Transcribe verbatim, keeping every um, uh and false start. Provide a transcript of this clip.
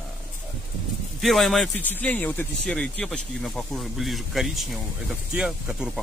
Первое мое впечатление, вот эти серые кепочки, похожи ближе к коричневому, это те, которые